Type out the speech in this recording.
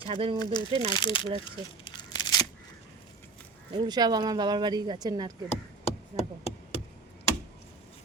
ছাদের মধ্যে উঠে নারকেল কুড়াচ্ছে। এগুলো সব আমার বাবার বাড়ির গাছের নারকেল, দেখো।